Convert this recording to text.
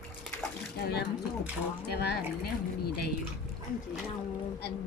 เจ้ายังสกปรกแต่ว่าแนวมื้อนี้ได้อยู่ มันสิเน่า อัน